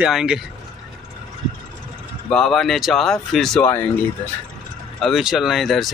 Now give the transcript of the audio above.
आएंगे, बाबा ने चाहा फिर से आएंगे इधर। अभी चल रहे हैं इधर से।